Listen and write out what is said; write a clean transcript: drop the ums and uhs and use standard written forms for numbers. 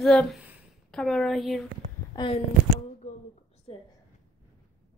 The camera here, and I will go look upstairs.